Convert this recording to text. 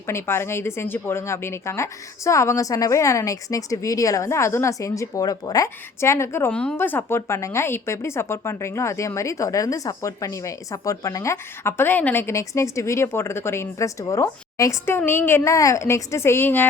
பண்ணி பாருங்கள், இது செஞ்சு போடுங்க அப்படின்னு இருக்காங்க. ஸோ அவங்க சொன்னபடி நான் நெக்ஸ்ட் வீடியோவில் வந்து அதுவும் நான் செஞ்சு போட போகிறேன். சேனலுக்கு ரொம்ப சப்போர்ட் பண்ணுங்கள். இப்போ எப்படி சப்போர்ட் பண்ணுறீங்களோ அதே மாதிரி தொடர்ந்து சப்போர்ட் பண்ணுங்கள். அப்போ தான் எனக்கு நெக்ஸ்ட் வீடியோ போடுறதுக்கு ஒரு இன்ட்ரெஸ்ட் வரும். நெக்ஸ்ட்டு நீங்கள் என்ன நெக்ஸ்ட்டு செய்யுங்க.